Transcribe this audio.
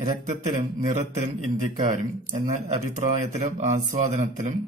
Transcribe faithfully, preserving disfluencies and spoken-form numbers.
രക്തത്തിലും നിറത്തിലും ഇന്ത്യക്കാരും എന്നാൽ അഭിപ്രായത്തിലും ആസ്വാദനത്തിലും.